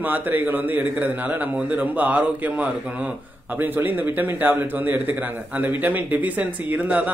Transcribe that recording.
மாத்திரைகள் வந்து எடுக்கிறதுனால நம்ம வந்து ரொம்ப ஆரோக்கியமா இருக்கணும் அப்படின்னு சொல்லி இந்த விட்டமின் டேப்லெட்ஸ் வந்து எடுத்துக்கிறாங்க. அந்த விட்டமின் டெபிஷியன்சி இருந்தால் தான்.